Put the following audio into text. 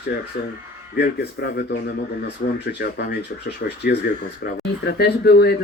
Jak są wielkie sprawy, to one mogą nas łączyć, a pamięć o przeszłości jest wielką sprawą. Ministra też były.